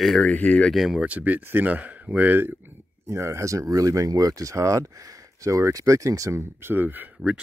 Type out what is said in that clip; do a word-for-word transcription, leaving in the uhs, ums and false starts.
Area here again where it's a bit thinner, where, you know, it hasn't really been worked as hard. So we're expecting some sort of rich